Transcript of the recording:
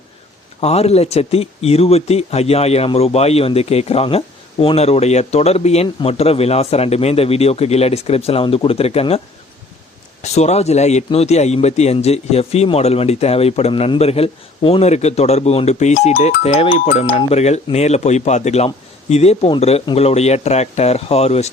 6,25,000 ரூபாய் வந்து கேட்குறாங்க. ஓனருடைய தொடர்பு எண் மற்றும் விலாசம் ரெண்டுமே இந்த வீடியோக்கு கீழே டிஸ்கிரிப்ஷனில் வந்து கொடுத்துருக்காங்க. ஸ்வராஜில் 855 FE model வண்டி தேவைப்படும் நண்பர்கள் ஓனருக்கு தொடர்பு கொண்டு பேசிட்டு தேவைப்படும் நண்பர்கள் நேரில் போய் பார்த்துக்கலாம். இதே போன்று உங்களுடைய டிராக்டர், ஹார்வெஸ்டர்.